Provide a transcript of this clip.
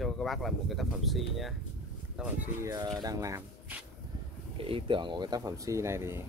Cho các bác là một cái tác phẩm si nhá. Tác phẩm si đang làm. Cái ý tưởng của cái tác phẩm si này thì